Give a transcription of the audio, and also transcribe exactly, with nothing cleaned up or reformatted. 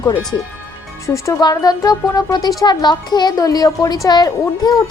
করেছি। সুষ্ঠু গণতন্ত্র পুনঃপ্রতিষ্ঠার লক্ষ্যে দলীয় পরিচয়ের ঊর্ধ্বে উঠে।